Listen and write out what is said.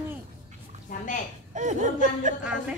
Sampai. Turunkan. Aneh.